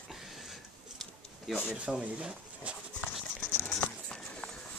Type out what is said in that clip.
You want me to film and you do it?